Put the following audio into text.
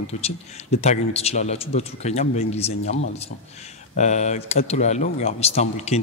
ኦችን ልታገኙ ትችላላችሁ፣ በቱርከኛም በእንግሊዝኛም ማለት ነው። ቀጥሎ ያለው ያው ኢስታንቡል።